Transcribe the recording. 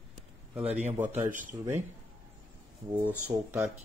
Galerinha, boa tarde, tudo bem? Vou soltar aqui.